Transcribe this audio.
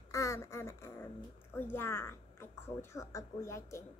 Oh yeah, I called her ugly, I think.